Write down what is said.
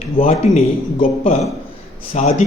వాటిని గొప్ప.